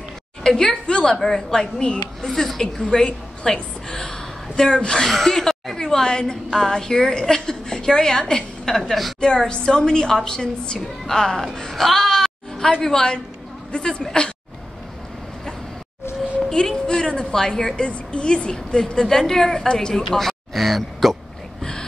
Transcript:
If you're a food lover like me, this is a great place. There are plenty of everyone. Here I am. There are so many options to. Hi everyone. This is eating food on the fly here is easy. The vendor of Daegu And go.